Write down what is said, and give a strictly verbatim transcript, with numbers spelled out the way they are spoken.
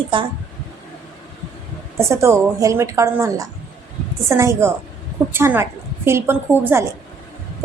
का? तसं तो हेल्मेट काढून म्हणला, तसं नाही गं, खूप छान वाटलं, फील पण खूप झाले.